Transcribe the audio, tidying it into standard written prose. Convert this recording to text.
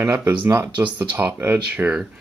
Up is not just the top edge here,